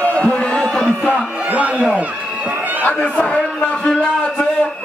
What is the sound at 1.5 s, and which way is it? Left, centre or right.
Speech, right.